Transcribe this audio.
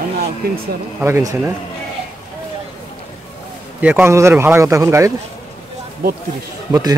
আরো কিনছে না? ইয়ে কক্সবাজারের ভাড়া কত এখন গাড়ির? 32। 32।